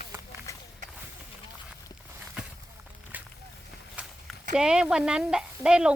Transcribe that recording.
เจ๊วันนั้นได้ลง